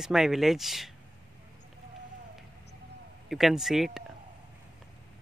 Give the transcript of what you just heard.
My village. You can see it.